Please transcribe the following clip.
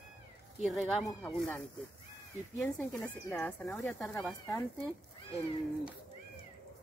Y regamos abundante. Y piensen que la zanahoria tarda bastante en